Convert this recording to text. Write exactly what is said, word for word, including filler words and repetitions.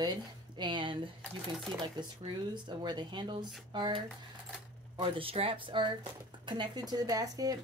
And you can see like the screws of where the handles are, or the straps are connected to the basket.